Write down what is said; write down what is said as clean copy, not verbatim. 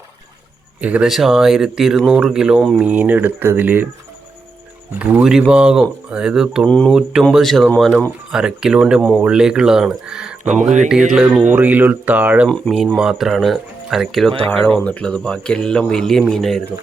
ഏകദേശം 1200 കിലോ മീനെടുത്തതിൽ ഭൂരിഭാഗം, അതായത് 99% അര കിലോന്റെ മുകളിലേക്കുള്ളതാണ്. നമുക്ക് കിട്ടിയിട്ടുള്ളത് 100 കിലോ താഴെ മീൻ മാത്രമാണ് അര കിലോ താഴെ വന്നിട്ടുള്ളത്. ബാക്കിയെല്ലാം വലിയ മീനായിരുന്നു.